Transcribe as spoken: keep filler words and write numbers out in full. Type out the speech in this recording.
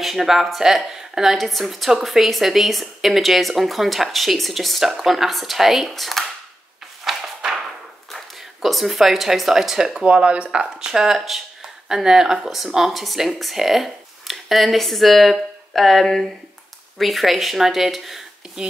About it. And I did some photography, so these images on contact sheets are just stuck on acetate. I've got some photos that I took while I was at the church, and then I've got some artist links here. And then this is a um, recreation I did.